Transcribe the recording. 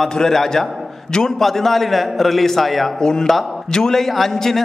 Madhuraraja, June 14-ന് റിലീസായ ഉണ്ട, July 5-ന്